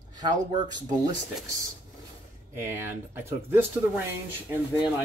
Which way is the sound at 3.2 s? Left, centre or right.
Centre.